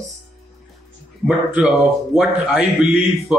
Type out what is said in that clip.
But what I believe